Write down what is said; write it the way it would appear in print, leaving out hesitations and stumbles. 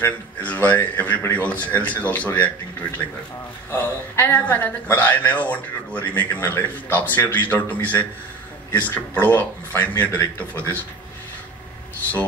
Is why everybody else is also reacting to it like that. And I have another. But I never wanted to do a remake in my life. Taapsee had reached out to me, say, "Ye script padho aap, find me a director for this." So.